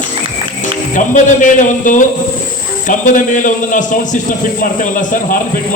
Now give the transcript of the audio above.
ಕಂಬದ ಮೇಲೆ ಒಂದು ನಾವು sound system fit ಮಾಡ್ತೇವಲ್ಲ sir, horn fit.